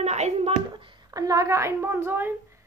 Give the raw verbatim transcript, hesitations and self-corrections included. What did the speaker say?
Eisenbahnanlage einbauen sollen.